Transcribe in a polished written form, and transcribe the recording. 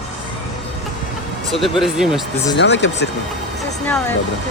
Що ти перезнімеш? Ти зазняла, як я психнув? Засняла. Добре.